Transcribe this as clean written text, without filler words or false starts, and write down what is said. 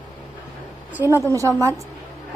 চিনো তুমি সব মাছ?